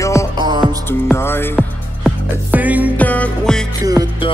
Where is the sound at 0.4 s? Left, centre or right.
Centre.